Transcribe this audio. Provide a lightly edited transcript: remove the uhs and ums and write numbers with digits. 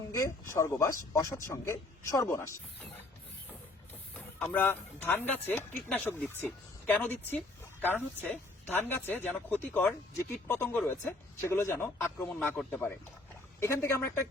সঙ্গে স্বর্গবাস, অসৎ সঙ্গে সর্বনাশ। আমরা ধান গাছে কীটনাশক দিচ্ছি। কেন দিচ্ছি? কারণ হচ্ছে ধান গাছে যেন ক্ষতিকর যে কীটপতঙ্গ রয়েছে সেগুলো যেন আক্রমণ না করতে পারে। এখান থেকে আমরা একটা